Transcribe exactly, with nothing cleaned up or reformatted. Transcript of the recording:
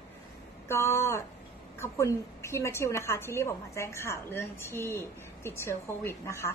ก็ ขอบคุณพี่แมทธิวนะคะ ที่รีบออกมาแจ้งข่าวเรื่องที่ติดเชื้อโควิดนะคะ